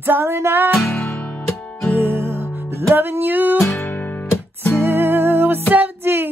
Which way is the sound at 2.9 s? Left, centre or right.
Right.